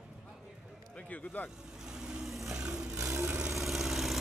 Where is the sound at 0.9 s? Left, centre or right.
Left.